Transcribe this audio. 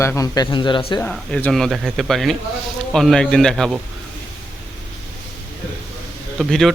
এখন প্যাসেঞ্জার আছে, এর জন্য দেখাইতে পারিনি, অন্য একদিন দেখাবো। তো ভিডিও।